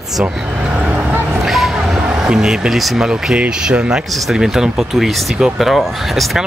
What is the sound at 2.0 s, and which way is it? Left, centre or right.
Speech, centre.